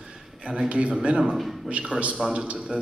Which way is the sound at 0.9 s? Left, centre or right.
Right.